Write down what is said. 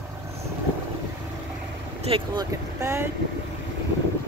Take a look at the bed.